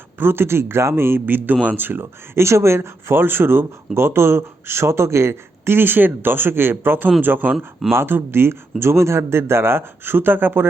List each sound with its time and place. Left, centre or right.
0.2 s speech: right
7.5 s speech: centre
7.9 s speech: right